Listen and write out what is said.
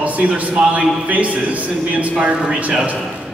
I'll see their smiling faces and be inspired to reach out to them.